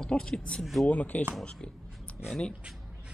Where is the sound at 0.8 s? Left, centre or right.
Left.